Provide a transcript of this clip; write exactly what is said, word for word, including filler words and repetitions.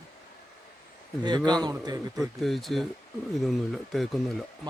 ഇതിലിപ്പോ തേക്കാന്ന് തോന്നുന്നു, തേക്ക്, തേക്ക്. പ്രത്യേകിച്ച് ഇതൊന്നുമില്ല, തേക്കൊന്നുമില്ല.